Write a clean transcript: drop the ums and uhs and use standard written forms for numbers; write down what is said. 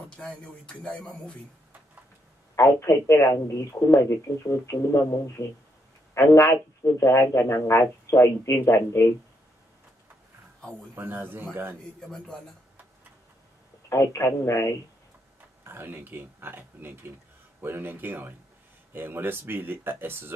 9 uyigcina emamovini. Hayi cha, impela ngikhuluma nje iqiniso, ngigcina emamovini. Angazi sikwenza kanjani, angazi kuthiwa yinto enjani leyo. Awu. Unazo iy'ngane? Abantwana? Hayi cha, nginayo. Hayi, unenkinga, hayi, unenkinga wena, unenkinga wena. Ngolesibili sizo.